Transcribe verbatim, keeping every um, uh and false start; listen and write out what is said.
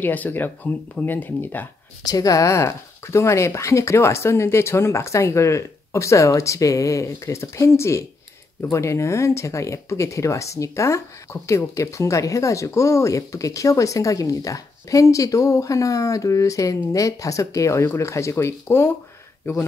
속이라고 보면 됩니다. 제가 그동안에 많이 그려왔었는데 저는 막상 이걸 없어요, 집에. 그래서 펜지 이번에는 제가 예쁘게 데려왔으니까 곱게 곱게 분갈이 해가지고 예쁘게 키워볼 생각입니다. 펜지도 하나, 둘, 셋, 넷, 다섯 개의 얼굴을 가지고 있고 요거는